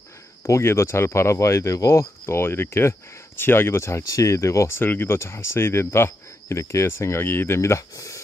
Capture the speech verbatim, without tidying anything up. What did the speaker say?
보기에도 잘 바라봐야 되고 또 이렇게 치하기도 잘 취해야 되고 설기도 잘 써야 된다, 이렇게 생각이 됩니다.